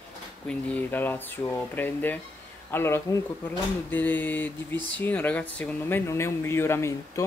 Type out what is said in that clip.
Quindi la Lazio prende. Allora, comunque parlando di Vecino, ragazzi, secondo me non è un miglioramento.